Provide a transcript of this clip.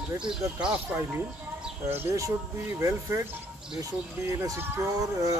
That is the calf, I mean. They should be well fed, they should be in a secure